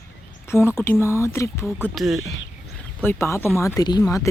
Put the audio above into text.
பூனைக்குட்டி மாதிரி போகுது. போய் பார்ப்போமா, தெரியுமா?